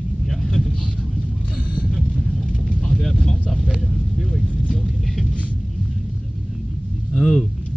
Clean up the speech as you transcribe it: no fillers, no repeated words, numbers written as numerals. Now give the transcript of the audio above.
Yeah. Oh, their tongues are better. Felix is okay. Oh.